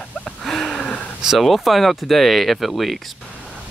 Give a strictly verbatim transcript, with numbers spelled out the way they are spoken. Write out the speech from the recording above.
So we'll find out today if it leaks.